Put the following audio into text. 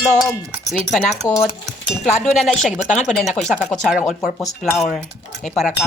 Itlog with panakot. Timplado na na siya. Gibutangan pa din ako isa ka kutsarang all-purpose flour. Kay para.